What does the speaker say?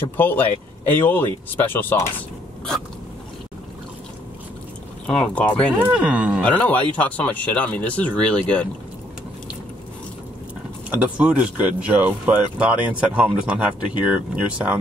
Chipotle aioli special sauce. Oh God. Brandon, I don't know why you talk so much shit on me. This is really good. The food is good, Joe, but the audience at home does not have to hear your sound.